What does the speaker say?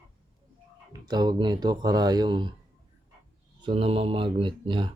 Tawag nito karayom. So namamagnet niya.